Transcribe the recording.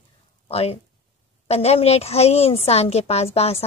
और 15 मिनट हर ही इंसान के पास।